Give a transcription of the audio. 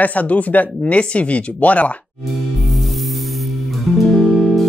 Essa dúvida nesse vídeo. Bora lá!